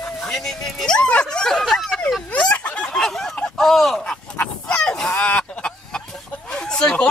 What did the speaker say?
Nee. Oh. Sy.